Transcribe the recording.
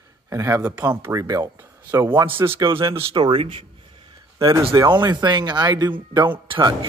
and have the pump rebuilt. So once this goes into storage, that is the only thing I don't touch.